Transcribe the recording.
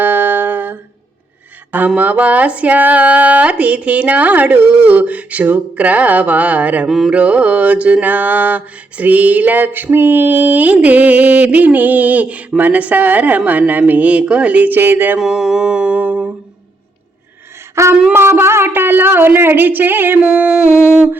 అమావాస్యా తిథి నాడు శుక్రవారం రోజున శ్రీలక్ష్మీదేవిని మనసార మనమే కొలిచెదము. అమ్మ బాటలో నడిచేము.